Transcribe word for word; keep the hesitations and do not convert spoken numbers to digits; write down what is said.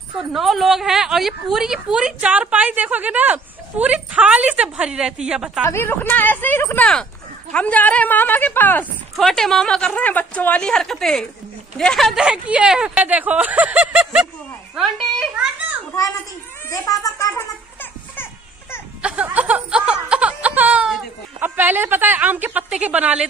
तो नौ लोग हैं और ये पूरी की पूरी चारपाई देखोगे ना, पूरी थाली से भरी रहती है। बता अभी रुकना, ऐसे ही रुकना, हम जा रहे हैं मामा के पास। छोटे मामा कर रहे हैं बच्चों वाली हरकतें। ये देखिए, ये देखो आंटी उठाए मत दे पापा, काटा मत। अब पहले पता है आम के पत्ते के बना ले।